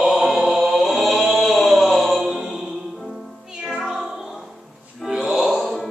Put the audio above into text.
Miau. Miau.